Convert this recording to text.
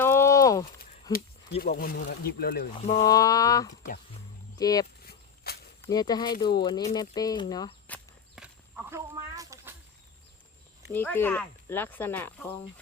หยิบออกมามือนะหยิบเร็วๆอย่างนี้ บอ จับ เจ็บ เนี่ยจะให้ดูอันนี้แม่เป้งเนาะ เอาครูมา นี่คือลักษณะของ